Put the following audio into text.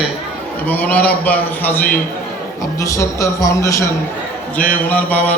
এবং ওনার আব্বা হাজী আব্দুস সত্তার ফাউন্ডেশন, যে ওনার বাবার।